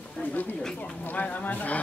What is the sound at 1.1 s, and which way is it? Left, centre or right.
Speech, left.